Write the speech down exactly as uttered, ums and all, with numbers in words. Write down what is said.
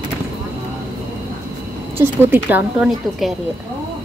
Just put it down, don't need to carry it.